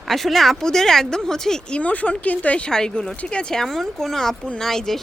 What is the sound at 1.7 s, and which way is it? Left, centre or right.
Speech, left.